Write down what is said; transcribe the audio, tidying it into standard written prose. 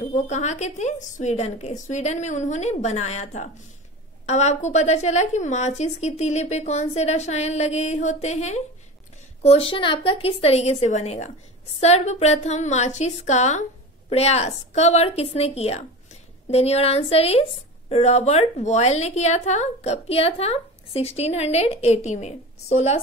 वो कहाँ के थे? स्वीडन के। स्वीडन में उन्होंने बनाया था। अब आपको पता चला कि माचिस की तीली पे कौन से रसायन लगे होते हैं। क्वेश्चन आपका किस तरीके से बनेगा? सर्वप्रथम माचिस का प्रयास कब और किसने किया? Then your answer is Robert Boyle ने किया था। कब किया था? 1680 में, 16।